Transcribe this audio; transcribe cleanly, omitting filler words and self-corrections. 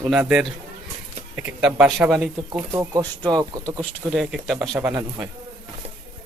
ওনাদের এক একটা বাসা বানাইতে কত কষ্ট, কত কষ্ট করে এক একটা বাসা বানানো হয়।